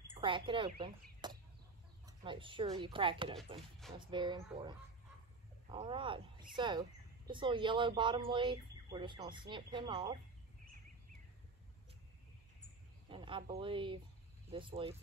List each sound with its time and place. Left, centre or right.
0.1 s speech: centre
13.1 s speech: centre